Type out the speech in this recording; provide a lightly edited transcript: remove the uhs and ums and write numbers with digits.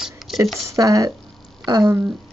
It's that